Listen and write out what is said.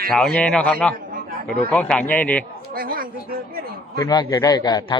สาวใหญ่เนาะครับเนาะ กระดูกโครงสร้างใหญ่ดี ไปห้างคือๆ เพิ่นว่าอยากได้ก็ทัก